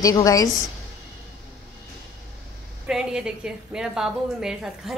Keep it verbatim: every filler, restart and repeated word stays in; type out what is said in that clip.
देखो guys. Friend ये देखिए मेरा बाबू भी मेरे साथ खाना।